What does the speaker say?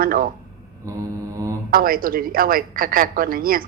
มันออก อ๋อ เอาไว้ตัวดีๆ เอาไว้คักๆ ก่อนนะเฮีย